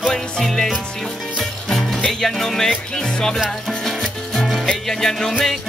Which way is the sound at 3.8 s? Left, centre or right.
Centre.